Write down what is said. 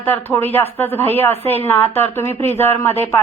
तर थोडी जास्तच घाई असेल ना, तर तुम्ही फ्रीजरमध्ये.